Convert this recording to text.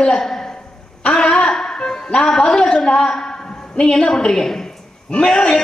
ஆனா நான் பதில சொன்னா நீங்க என்ன பண்றீங்க? உண்மையான.